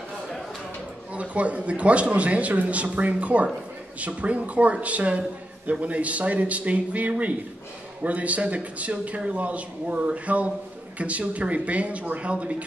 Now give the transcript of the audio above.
Well, the question was answered in the Supreme Court. The Supreme Court said that when they cited State v. Reed, where they said that concealed carry laws were held, concealed carry bans were held to be